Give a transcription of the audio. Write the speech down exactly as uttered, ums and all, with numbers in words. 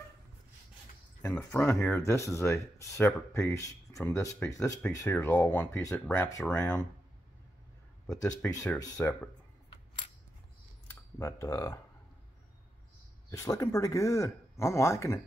In the front here, this is a separate piece from this piece. This piece here is all one piece. It wraps around, but this piece here is separate. But uh, it's looking pretty good. I'm liking it.